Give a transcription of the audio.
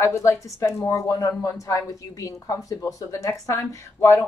I would like to spend more one-on-one time with you being comfortable. So the next time, why don't